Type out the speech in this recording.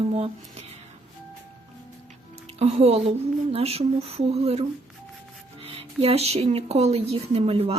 Голову нашому фуглеру. Я ще ніколи їх не малювала.